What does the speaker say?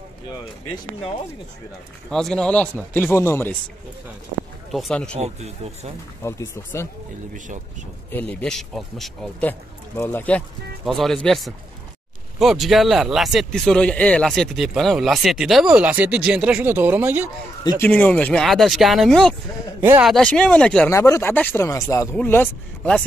Yo'q, 5000 dan ozgina tushib beramiz. Ozgina xolosmi? Telefon nomeringiz? 93 690 690 55 66. 55 66. Bo'ldi aka, bozoringiz bersin. Xo'p, jigarlar, Lacetti so'ragan, Lacetti deyapman, Lacetti-da bu, Lacetti Gentra shuda, to'g'rimi aka? 2015. Men adashganim yo'q. Men adashmayman akalar, naborot adashtiraman sizlarni. Xullas,